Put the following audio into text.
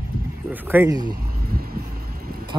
It was crazy.